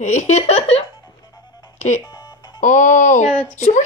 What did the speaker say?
Okay. Oh. Yeah, that's good. Super.